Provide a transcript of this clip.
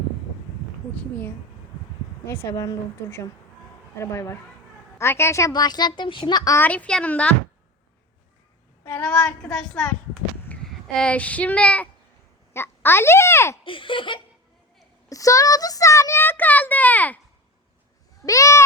Bu kim ya? Neyse, ben durduracağım. Hadi bay bay. Arkadaşlar, başlattım. Şimdi Arif yanımda. Merhaba arkadaşlar. Şimdi ya Ali! Son 30 saniye kaldı. 1.